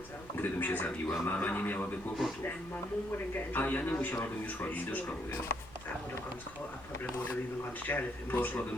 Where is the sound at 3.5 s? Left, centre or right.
Left.